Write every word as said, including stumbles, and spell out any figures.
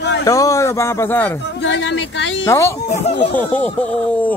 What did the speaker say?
Todos van a pasar. Yo ya me caí. No.